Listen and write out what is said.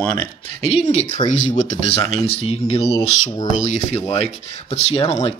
Want it. And you can get crazy with the designs too. You can get a little swirly if you like. But see, I don't like